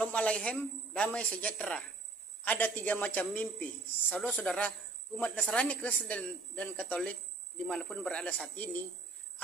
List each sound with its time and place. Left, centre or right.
0.0 s a man's voice: left
2.4 s a man's voice: left
4.6 s a sound: left
5.2 s a man's voice: centre
7.1 s cricket: left
7.9 s a man's voice: left